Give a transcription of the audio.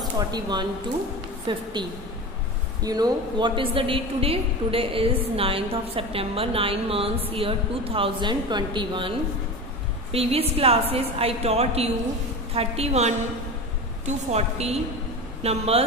41 to 50. You know what is the date today? Today is 9th of September, 9 months, year 2021. Previous classes I taught you 31 to 40 numbers.